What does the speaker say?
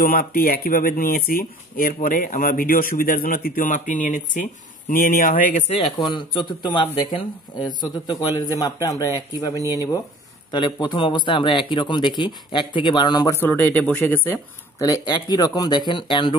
মাপটি একইভাবে নিয়েছি। এরপরে আমার ভিডিও সুবিধার জন্য তৃতীয় মাপটি নিয়ে নিচ্ছি। নিয়ে নেওয়া হয়ে গেছে। এখন চতুর্থ মাপ দেখেন, চতুর্থ কয়েলের যে মাপটা আমরা একইভাবে নিয়ে নিব। তাহলে প্রথম অবস্থায় আমরা একই রকম দেখি, 1 থেকে 12 নম্বর স্লটে এটা বসে গেছে। তাহলে একই রকম দেখেন।